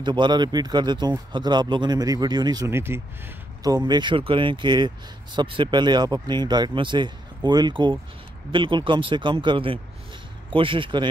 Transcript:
दोबारा रिपीट कर देता हूँ, अगर आप लोगों ने मेरी वीडियो नहीं सुनी थी तो मेक श्योर करें कि सबसे पहले आप अपनी डाइट में से ऑयल को बिल्कुल कम से कम कर दें। कोशिश करें।